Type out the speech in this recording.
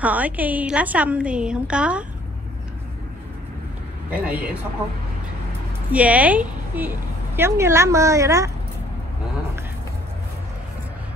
Hỏi cây lá sâm thì không có. Cái này dễ sống không? Dễ, giống như lá mơ vậy đó. À.